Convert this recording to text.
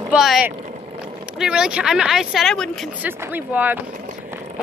But I didn't really, I said I wouldn't consistently vlog.